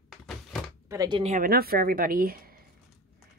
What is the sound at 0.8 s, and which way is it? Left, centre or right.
A woman's voice, centre.